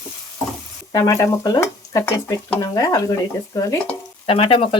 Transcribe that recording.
టమాటా ముక్కలు కట్ చేసి పెట్టుకున్నాంగా, అవి కూడా వేసేసుకోవాలి. టమాటా ముక్కలు.